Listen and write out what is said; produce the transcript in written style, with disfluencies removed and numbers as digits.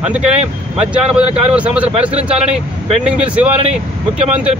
అందుకనే మధ్యాహ్న భోజన కార్మికుల సమస్యలు పరిష్కరించాలని, పెండింగ్ బిల్స్ ఇవ్వాలని ముఖ్యమంత్రి.